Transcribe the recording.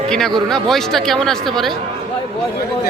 কিনা গরু না? বয়সটা কেমন আসতে পারে?